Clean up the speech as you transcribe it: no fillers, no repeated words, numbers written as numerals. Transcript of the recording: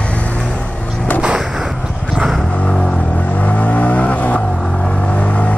(no speech)